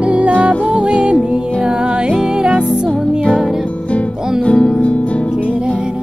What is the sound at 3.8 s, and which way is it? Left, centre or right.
Music, left.